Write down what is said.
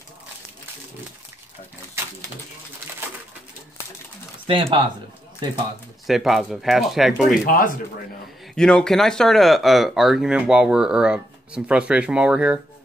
Staying positive. Stay positive. Stay positive. Hashtag I'm pretty believe. Positive right now. You know, can I start a argument while we're, or some frustration while we're here?